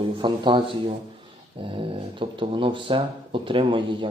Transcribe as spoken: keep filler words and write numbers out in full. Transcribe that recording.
Фантазію. Тобто воно все отримує.